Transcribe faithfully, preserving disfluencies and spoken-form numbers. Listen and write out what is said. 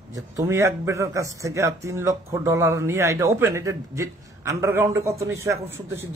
যে তুমি এক বেটার কাছ থেকে তিন লক্ষ ডলার নিয়ে, এটা ওপেন, এটা যে আন্ডারগ্রাউন্ডে কত নিশ্চয় এখন শুনতেছি।